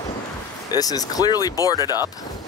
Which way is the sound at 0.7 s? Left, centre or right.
Left.